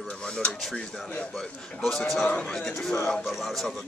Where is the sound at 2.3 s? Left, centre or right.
Left.